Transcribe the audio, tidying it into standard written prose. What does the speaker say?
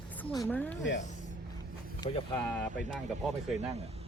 สวยมาก เนี่ยเขาจะพาไปนั่งแต่พ่อไม่เคยนั่งอ่ะ